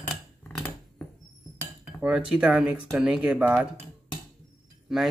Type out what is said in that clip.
और अच्छी तरह मिक्स करने के बाद मैं।